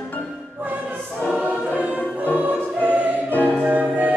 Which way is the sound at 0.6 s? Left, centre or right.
Right.